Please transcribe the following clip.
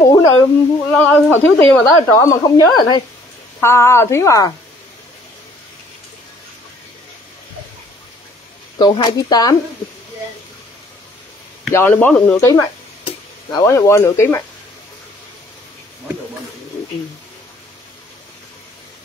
Mũi này họ thiếu tiền mà tới trọ mà không nhớ rồi đây. Thà thiếu à. Còn 2,8 kg. Giờ nó bó được nửa ký mày. Là bó nửa ký mày. Ừ.